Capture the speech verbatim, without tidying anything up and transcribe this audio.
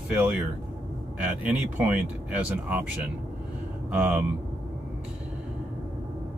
Failure at any point as an option. Um,